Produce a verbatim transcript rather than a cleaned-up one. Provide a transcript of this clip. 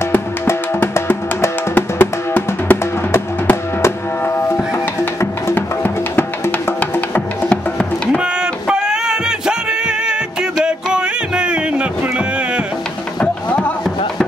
मैं पैर शरीक दे कोई नहीं नपने।